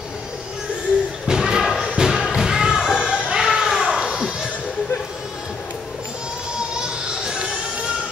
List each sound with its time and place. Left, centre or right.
1.2 s a sound: centre
1.6 s thump: centre
1.9 s thump: centre
2.3 s music: centre
6.7 s music: centre